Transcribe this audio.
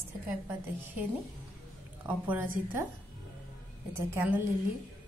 থেকে একবার দেখিয়ে নিই। অপরাজিতা, এটা ক্যালা লিলি।